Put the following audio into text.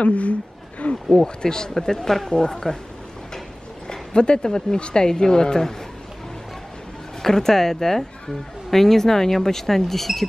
Ох ты ж, вот эта парковка. Вот это вот мечта идиота. Крутая, да? Я не знаю, они обычно от 10.